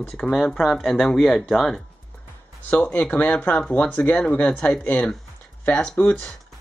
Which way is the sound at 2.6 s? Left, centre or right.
Left.